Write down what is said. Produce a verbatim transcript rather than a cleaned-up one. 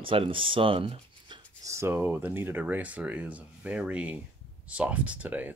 Outside in the sun, so the kneaded eraser is very soft today.